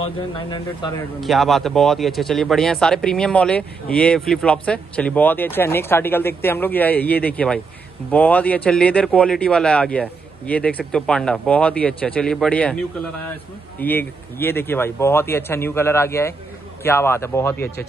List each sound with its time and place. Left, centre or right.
1.2 s speech: centre